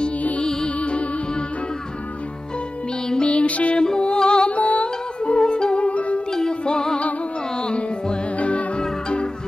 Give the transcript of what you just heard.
明明是模模糊糊的黄昏。